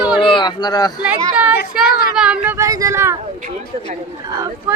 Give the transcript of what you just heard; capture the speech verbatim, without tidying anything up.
আপনারা। লাইকটা শেয়ার করবা, আমরা ভাই জেলা।